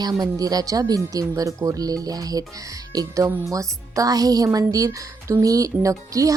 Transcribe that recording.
ह्या मंदिराच्या भिंतींवर कोरलेले आहेत. एकदम मस्त आहे हे मंदिर. तुम्ही नक्की.